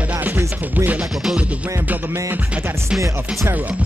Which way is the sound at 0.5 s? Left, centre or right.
Right.